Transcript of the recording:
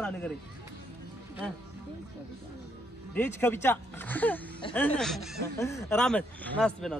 ንገረኝ። ዴጅ ከቢጫ ራመት ናስት በና።